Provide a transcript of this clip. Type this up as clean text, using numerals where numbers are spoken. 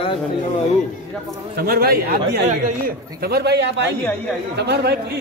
Summer भाई आप भी आइए, समर भाई आप आइए, समर भाई प्लीज।